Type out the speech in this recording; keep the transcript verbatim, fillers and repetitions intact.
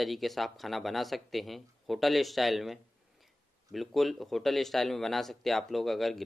तरीके से आप खाना बना सकते हैं होटल स्टाइल में, बिल्कुल होटल स्टाइल में बना सकते हैं आप लोग। अगर।